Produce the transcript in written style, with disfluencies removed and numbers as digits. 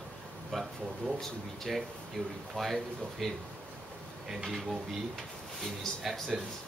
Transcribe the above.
But for those who reject, He will require it of him, and they will be in his absence.